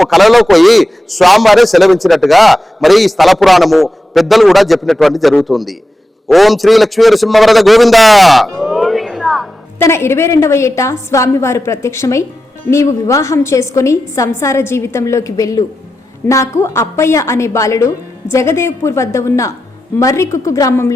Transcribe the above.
కలలో పోయి స్వామివారే సెలవించినట్టుగా మరి ఈ స్థల పురాణము పెద్దలు కూడా చెప్పినటువంటి జరుగుతుంది. ఓం శ్రీ లక్ష్మీ నరసింహవరద గోవిందా. తన 22వ ఏట స్వామివారు ప్రత్యక్షమై, నీవు వివాహం చేసుకుని సంసార జీవితంలోకి వెళ్ళు, నాకు అప్పయ్య అనే బాలుడు జగదేవ్పూర్ వద్ద ఉన్న మర్రికుక్కు గ్రామంలో.